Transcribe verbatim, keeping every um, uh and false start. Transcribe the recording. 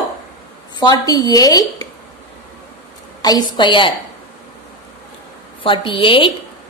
Forty eight i square, forty eight.